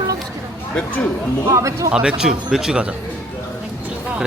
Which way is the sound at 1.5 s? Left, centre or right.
Right.